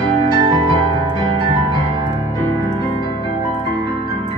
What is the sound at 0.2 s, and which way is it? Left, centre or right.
Music, right.